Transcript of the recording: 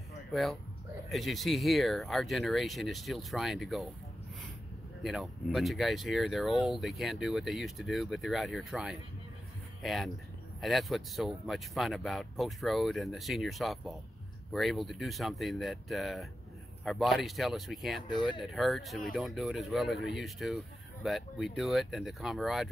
Well, as you see here, our generation is still trying to go. You know, a bunch of guys here, they're old, they can't do what they used to do, but they're out here trying. And that's what's so much fun about Post Road and the senior softball. We're able to do something that our bodies tell us we can't do it, and it hurts, and we don't do it as well as we used to, but we do it, and the camaraderie.